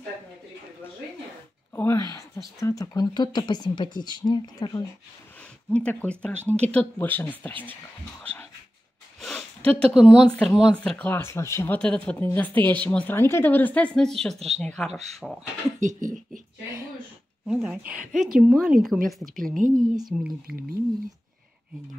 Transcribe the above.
Ставь мне три предложения. Ой, это что такое? Ну, тот-то посимпатичнее, второй. Не такой страшненький. Тот больше на страшненького похоже. Тот такой монстр, монстр, класс вообще. Вот этот вот настоящий монстр. Они когда вырастают, становятся еще страшнее. Хорошо. Чай будешь? Ну давай. Эти маленькие. У меня, кстати, пельмени есть. У меня пельмени есть.